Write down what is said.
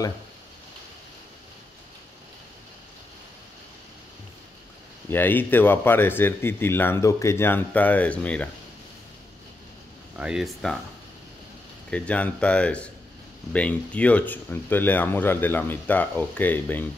Y ahí te va a aparecer titilando qué llanta es, mira. Ahí está. ¿Qué llanta es? 28. Entonces le damos al de la mitad. Ok, 28.